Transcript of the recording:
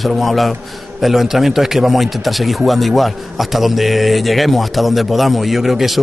Eso lo hemos hablado en los entrenamientos, es que vamos a intentar seguir jugando igual, hasta donde lleguemos, hasta donde podamos. Y yo creo que eso.